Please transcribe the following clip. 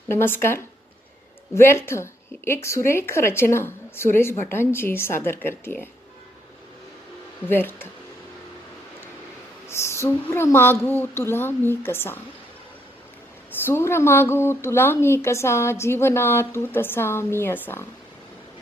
नमस्कार. व्यर्थ एक सुरेख रचना सुरेश भटांची सादर करते आहे. व्यर्थ. सूर मागू तुला मी कसा, सूर मागू तुला मी कसा, जीवना तू तसा मी असा.